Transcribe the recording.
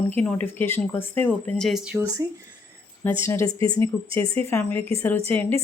నోటిఫికేషన్కి వస్తే ఓపెన్ చేసి చూసి నచ్చిన రెసిపీస్ని కుక్ చేసి ఫ్యామిలీకి సర్వ్ చేయండి.